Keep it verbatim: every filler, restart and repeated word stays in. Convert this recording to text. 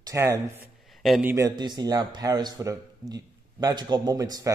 tenth, and even at Disneyland Paris for the Magical Moments Festival.